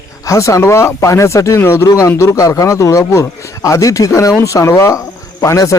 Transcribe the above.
हा सांडवा पाहण्यासाठी नळदुर्ग, अणदूर, कारखाना, तुळजापूर आदी ठिकाणाहून सांडवा पाहण्यासाठी.